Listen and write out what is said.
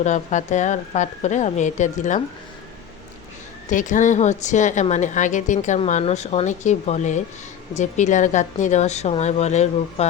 ফাতিহা পাঠ করে আমি এটা দিলাম। তো এখানে হচ্ছে মানে আগের দিনকার মানুষ অনেকেই বলে যে পিলার গাঁথনি দেওয়ার সময় বলে রূপা।